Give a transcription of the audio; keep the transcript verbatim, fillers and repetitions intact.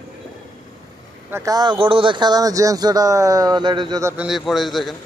କାହା ଗୋଡ଼କୁ ଦେଖାହେଲାନି, ଜେଣ୍ଟସ୍ ଜୋତା, ଲେଡ଼ିଜ୍ ଜୋତା ପିନ୍ଧିକି ପଳେଇଛି ଦେଖିନି।